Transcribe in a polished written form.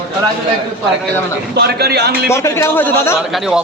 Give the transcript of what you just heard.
তরকারি আনলিমিটেড। তরকারি কিরকম হয়েছে দাদা? তরকারি।